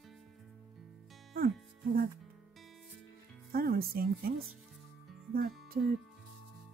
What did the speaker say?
I thought I was seeing things. I got